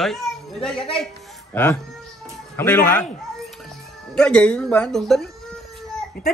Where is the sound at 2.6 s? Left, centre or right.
Centre.